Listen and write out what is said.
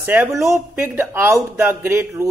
Sewlo picked out the great.